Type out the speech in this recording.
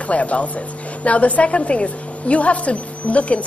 Clear about it. Now, the second thing is you have to look into